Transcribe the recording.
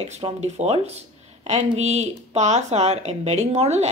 from defaults, and we pass our embedding model.